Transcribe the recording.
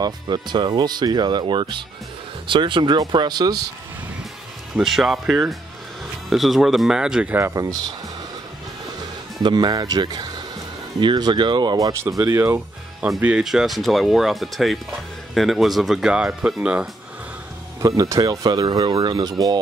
Off, but we'll see how that works. So here's some drill presses in the shop here. This is where the magic happens. The magic. Years ago, I watched the video on VHS until I wore out the tape, and it was of a guy putting a tail feather over on this wall.